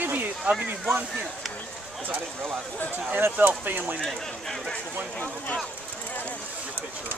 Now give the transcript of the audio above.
I'll give you one hint. It's an NFL family name. That's the one hint.